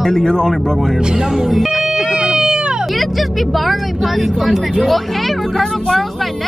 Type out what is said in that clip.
Haley, you're the only broke one here. You just be borrowing Ponzo's content. Okay, Ricardo borrows my